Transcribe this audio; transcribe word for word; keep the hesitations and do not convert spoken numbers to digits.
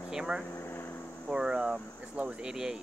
Camera for um, as low as eighty-eight.